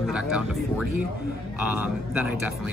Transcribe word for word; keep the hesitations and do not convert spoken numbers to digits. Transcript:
The deck down to forty, um, then I definitely